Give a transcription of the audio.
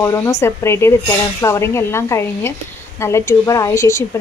ഓരോന്നും separate ചെയ്തിട്ടേക്കാം. Flowering എല്ലാം കഴിഞ്ഞ് നല്ല ട്യൂബർ ആയ ശേഷം ഇപ്പം.